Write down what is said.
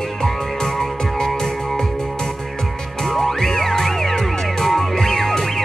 (no speech)